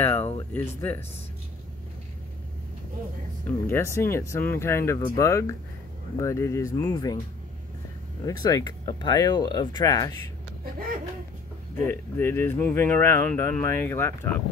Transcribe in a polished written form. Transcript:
Hell is this? I'm guessing it's some kind of a bug, but it is moving. It looks like a pile of trash that is moving around on my laptop.